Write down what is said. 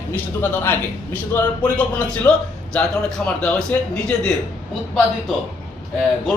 মিষ্টি দোকান দেওয়ার আগে মিষ্টি দোকানের পরিকল্পনা ছিল, যার কারণে খামার দেওয়া হয়েছে। নিজেদের উৎপাদিত গরু।